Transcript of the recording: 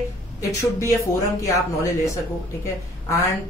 It should be a forum कि आप knowledge ले सको, ठीक है। एंड।